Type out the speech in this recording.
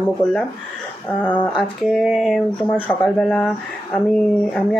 করলাম। আজকে তোমার সকালবেলা আমি আমি।